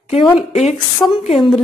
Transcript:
केवल एक समकेंद्री।